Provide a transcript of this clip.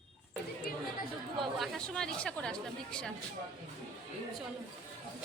ডুগু বাবু, আসার সময় রিক্সা করে আসলাম, রিক্সা। চলো।